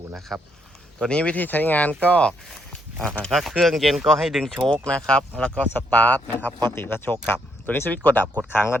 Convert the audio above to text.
นะครับ ตัวนี้วิธีใช้งานก็ ถ้าเครื่องเย็นก็ให้ดึงโช้คนะครับ แล้วก็สตาร์ทนะครับ พอติดแล้วโช้คกลับ ตัวนี้สวิตช์กดดับกดค้างก็